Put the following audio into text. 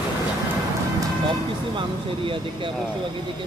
সব কিছু মানুষের ইয়া দেখে, পশু পাখি দেখে।